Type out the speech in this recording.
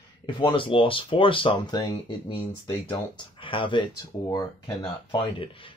If one is lost for something, it means they don't have it or cannot find it.